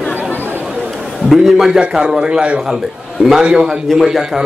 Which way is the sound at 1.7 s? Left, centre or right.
Centre.